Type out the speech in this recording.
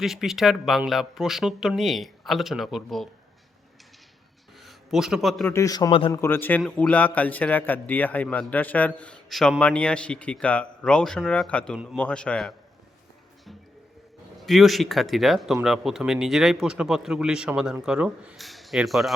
30 পৃষ্ঠার বাংলা প্রশ্নোত্তর নিয়ে আলোচনা করব। প্রশ্নপত্রটির সমাধান করেছেন উলা কালসারা কাদরিয়া হাই মাদ্রাসার সম্মানীয়া শিক্ষিকা রওশনারা খাতুন মহাশয়া। প্রিয় শিক্ষার্থীরা, তোমরা প্রথমে নিজেরাই প্রশ্নপত্রগুলির সমাধান করো, এরপর।